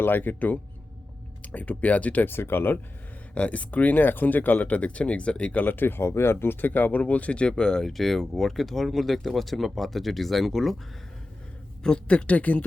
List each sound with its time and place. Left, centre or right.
0.0 s speech: left
2.2 s speech: left
3.3 s speech: left
5.6 s speech: left
6.0 s speech: left
6.4 s speech: left; by 10.8 s centre
12.0 s speech: left